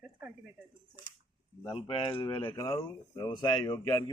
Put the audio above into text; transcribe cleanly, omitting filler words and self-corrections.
Cultivate అవుతుంది sir. 45,000 ఎకరాలు వ్యవసాయ యోగ్యానికి.